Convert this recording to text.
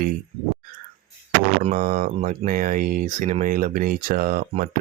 പൂർണ്ണ നഗ്നയായി സിനിമയിൽ അഭിനയിച്ച മറ്റൊരു.